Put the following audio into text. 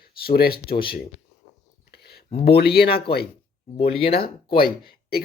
સુરેશ જોશી. બોલીએ ના કોઈ, બોલીએ ના કોઈ. એક.